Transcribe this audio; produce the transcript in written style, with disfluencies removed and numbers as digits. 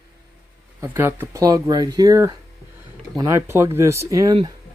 I've got the plug right here. When I plug this in,